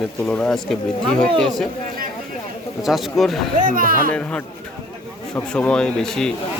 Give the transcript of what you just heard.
তুলনায় আজকে বৃদ্ধি হইতেছে। চাঁচকৈড় ধানের হাট সবসময় বেশি।